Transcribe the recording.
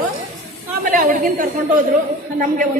ಆಮೇಲೆ ಆ ಹುಡುಗಿನ ಕರ್ಕೊಂಡು ಹೋದ್ರು. ನಮಗೆ.